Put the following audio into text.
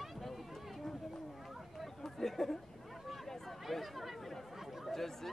Wait, does this?